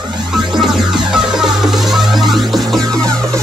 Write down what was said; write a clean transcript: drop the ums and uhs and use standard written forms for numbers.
(no speech)